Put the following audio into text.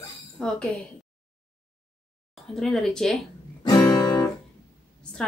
Oke. Intronya dari C.